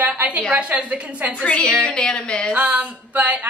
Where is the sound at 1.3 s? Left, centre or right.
Left.